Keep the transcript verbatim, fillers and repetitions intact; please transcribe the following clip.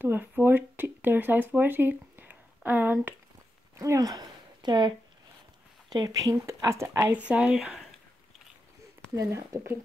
They were forty, they're size forty, and yeah, they're they're pink at the outside, and then they have the pink.